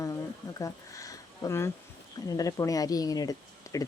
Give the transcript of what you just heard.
ഒക്കെ. അപ്പം 2.5 പുണി അരി ഇങ്ങനെ എടുത്തു.